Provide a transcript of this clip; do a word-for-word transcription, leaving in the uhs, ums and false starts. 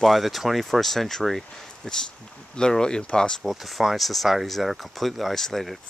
By the twenty-first century, it's literally impossible to find societies that are completely isolated.